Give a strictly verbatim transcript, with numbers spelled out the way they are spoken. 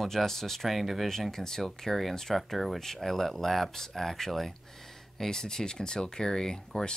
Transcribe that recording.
Justice Training Division concealed carry instructor, which I let lapse actually. I used to teach concealed carry courses.